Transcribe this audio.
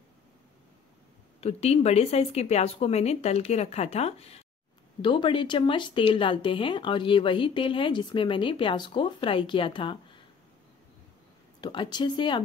तो 3 बड़े साइज के प्याज को मैंने तल के रखा था। 2 बड़े चम्मच तेल डालते हैं और ये वही तेल है जिसमें मैंने प्याज को फ्राई किया था। तो अच्छे से अब